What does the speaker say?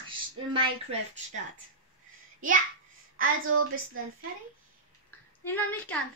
Minecraft-Stadt. Ja, also bist du dann fertig? Nee, noch nicht ganz.